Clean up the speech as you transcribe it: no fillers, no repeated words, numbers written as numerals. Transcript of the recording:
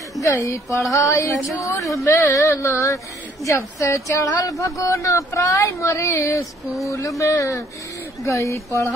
गई पढ़ाई चूल्ह में ना। जब से चढ़ल भगोना प्राइमरी स्कूल में, गई पढ़ाई।